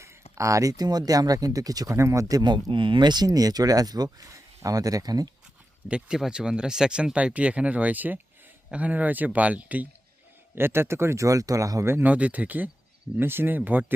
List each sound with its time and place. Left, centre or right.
0.0 s speech: right
2.4 s speech: right
3.2 s speech: right
5.9 s speech: centre
10.5 s speech: right
11.9 s speech: right
12.1 s speech: centre